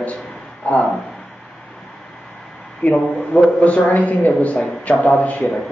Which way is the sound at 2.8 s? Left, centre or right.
Left.